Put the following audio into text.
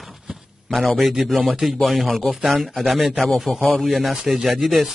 منابع دیپلماتیک با این حال گفتند عدم توافق‌ها روی نسل جدید.